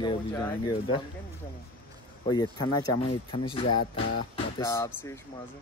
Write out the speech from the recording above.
ये अभी जाएंगे उधर। और ये ना चमो, ये ज़्यादा।